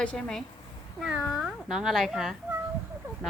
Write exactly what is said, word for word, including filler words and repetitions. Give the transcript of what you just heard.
ใช่ไหม น้อง น้องอะไรคะ